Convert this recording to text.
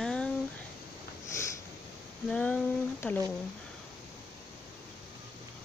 Ng talong.